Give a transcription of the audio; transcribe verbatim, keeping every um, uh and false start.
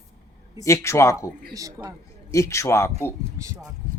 Ikshvaku. Ikshvaku. Ikshvaku. Ikshvaku.